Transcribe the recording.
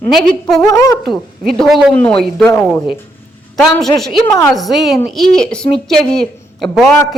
Не від повороту від головної дороги. Там же ж і магазин, і сміттєві баки.